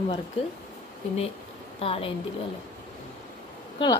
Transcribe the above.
Work, പിന്നെ താഴെ എൻഡിലും അല്ലേ, കൊള്ളാം.